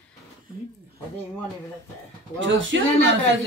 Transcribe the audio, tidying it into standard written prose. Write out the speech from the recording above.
Xwedê îmanê bide te. Çalışıyor mu?